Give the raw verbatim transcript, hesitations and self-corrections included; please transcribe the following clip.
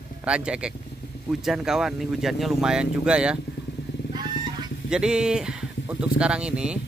Rancaekek. Hujan kawan, nih hujannya lumayan juga ya. Jadi untuk sekarang ini.